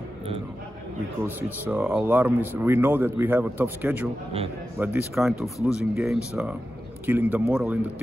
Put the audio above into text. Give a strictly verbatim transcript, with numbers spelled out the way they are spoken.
You know, because it's uh, alarm. Is we know that we have a tough schedule, Mm. but this kind of losing games, uh, killing the morale in the team.